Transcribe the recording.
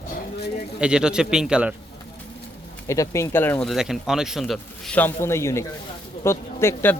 এই যেটা হচ্ছে পিঙ্ক কালার, এটা পিঙ্ক কালারের মধ্যে দেখেন অনেক সুন্দর, সম্পূর্ণ ইউনিক। প্রত্যেকটা।